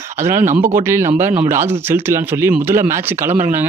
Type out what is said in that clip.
அதனால நம்ம கோட்டையில நம்மளோட ஆதிக்கத்தை செலுத்தலாம்னு சொல்லி முதல்ல மேட்ச் களமிறங்கினாங்க.